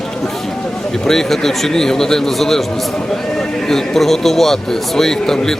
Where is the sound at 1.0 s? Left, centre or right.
Centre.